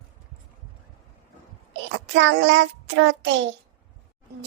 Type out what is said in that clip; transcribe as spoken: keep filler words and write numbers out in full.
एक चांगला स्रोत आहे.